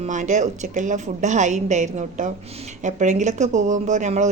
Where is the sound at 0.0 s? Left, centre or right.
Right.